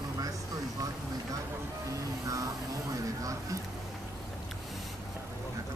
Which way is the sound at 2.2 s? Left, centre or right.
Right.